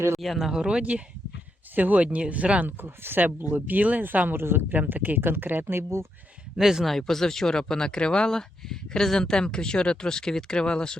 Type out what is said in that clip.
Я на городі. Сьогодні зранку все було біле, заморозок прям такий конкретний був. Не знаю, позавчора понакривала. Хризантемки вчора трошки відкривала, що.